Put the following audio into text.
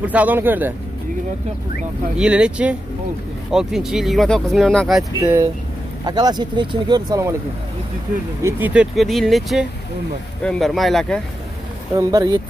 Pul savdoni ko'rdi. 29dan. Yili nechi? 6. 6-yil, 29 milliondan qaytibdi. Akalar, Lacetti nechini ko'rdi? Assalomu alaykum. 7 4 ko'rdi. Yil nechi? 11. 11. Mayli aka. 11 7.